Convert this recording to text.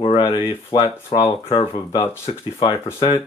We're at a flat throttle curve of about 65%.